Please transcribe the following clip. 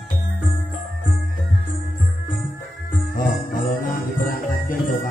Oh, kalau nggak diberangkatkan coba.